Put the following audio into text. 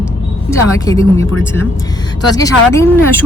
যা হয় খেয়ে দিয়ে ঘুমিয়ে পড়েছিলাম। তো আজকে সারাদিন।